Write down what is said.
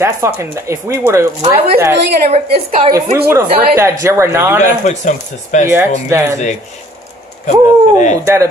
That fucking, if we would have ripped I was really gonna rip this card. If we would have ripped that Geronana, you gotta put some suspenseful music coming up to that. That'd have